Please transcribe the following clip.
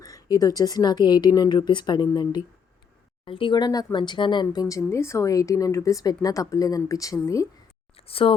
ఇది వచ్చేసి నాకు 89 రూపీస్ పడిందండి. క్వాలిటీ కూడా నాకు మంచిగానే అనిపించింది. సో 89 రూపీస్ పెట్టినా తప్పులేదు అనిపించింది. సో.